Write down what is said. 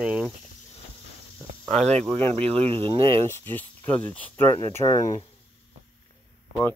Changed. I think we're going to be losing this just because it's starting to turn.